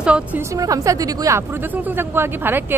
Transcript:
진심으로 감사드리고요. 앞으로도 승승장구하기 바랄게요.